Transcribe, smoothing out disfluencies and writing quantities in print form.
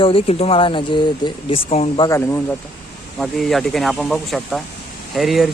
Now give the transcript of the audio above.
देखील तुम्हाला आहे ना जे ते डिस्काउंट बघायला मिळून जातं. बाकी या ठिकाणी आपण बघू शकता हॅरियर.